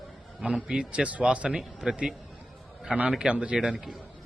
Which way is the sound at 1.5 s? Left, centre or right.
Centre.